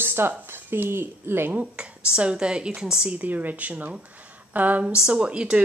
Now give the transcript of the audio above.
Up the link so that you can see the original. So what you do